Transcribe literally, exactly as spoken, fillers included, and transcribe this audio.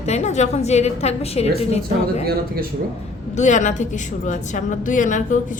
তাই না? যখন যে রেট থাকবে সে রেটে নিতে হবে। আমাদের দুই আনা থেকে শুরু। দুই আনা থেকে শুরু আছে। আমরা দুই আনারকেও কিছু।